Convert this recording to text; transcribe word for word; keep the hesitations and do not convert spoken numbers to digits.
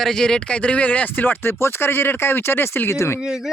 करायचे रेट काहीतरी वेगळे असतील वाटतं. पोच करायचे रेट काय विचारले असतील की तुम्ही? वेगळे.